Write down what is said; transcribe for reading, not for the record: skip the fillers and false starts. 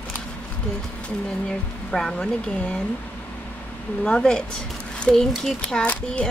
And then your brown one again. Love it. Thank you, Kathy.